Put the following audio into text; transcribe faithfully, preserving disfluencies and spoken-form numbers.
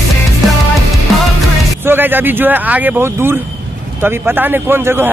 So guys अभी जो है आगे बहुत दूर, तो अभी पता नहीं कौन जगह है।